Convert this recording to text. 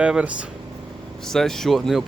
Реверс, все, що необхідно.